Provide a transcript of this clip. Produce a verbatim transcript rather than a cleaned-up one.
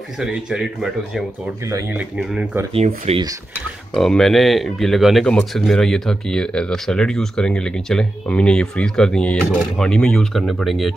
काफ़ी सारे cherry tomatoes जो हैं वो तोड़ के लाई हैं, लेकिन उन्होंने कर दी हैं फ्रीज़। मैंने ये लगाने का मकसद मेरा ये था कि ये as a salad use करेंगे, लेकिन चलें अम्मी ने ये फ्रीज़ कर दी हैं, ये तो अब हांडी में यूज़ करने पड़ेंगे।